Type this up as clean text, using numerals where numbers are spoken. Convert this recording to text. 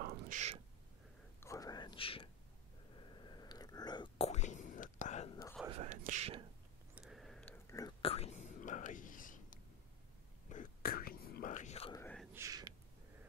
Revenge, le Queen Anne Revenge, le Queen Mary, le Queen Mary Revenge.